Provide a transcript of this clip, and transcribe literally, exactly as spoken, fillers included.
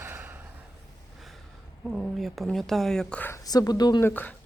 О, я пам'ятаю, як забудовник.